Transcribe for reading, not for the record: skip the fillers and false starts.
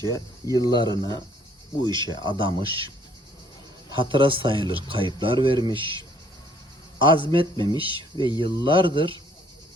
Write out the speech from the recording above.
Yıllarını bu işe adamış, hatıra sayılır kayıplar vermiş, azmetmemiş ve yıllardır.